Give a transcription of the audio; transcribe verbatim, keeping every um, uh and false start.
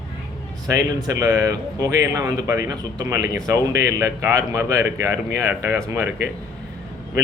சைலன்சரில் புகையெல்லாம் வந்து பார்த்திங்கன்னா சுத்தமாக இல்லைங்க, சவுண்டே இல்லை, கார் மாதிரி தான் இருக்குது. அருமையாக அட்டகாசமாக இருக்குது.